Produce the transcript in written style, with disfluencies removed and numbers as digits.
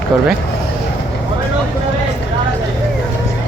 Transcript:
করবে।